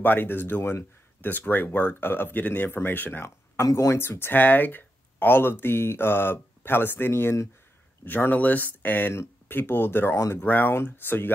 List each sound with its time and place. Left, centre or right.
0.0 s speech: left
3.7 s speech: left
10.1 s speech: left
10.4 s speech: left